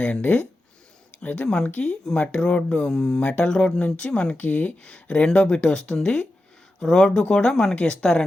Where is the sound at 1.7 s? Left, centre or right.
Left.